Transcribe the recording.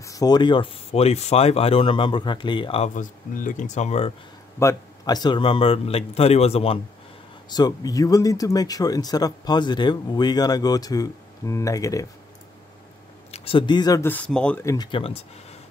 40 or 45. I don't remember correctly. I was looking somewhere, but I still remember like 30 was the one. So you will need to make sure instead of positive, we're gonna go to negative. So these are the small increments.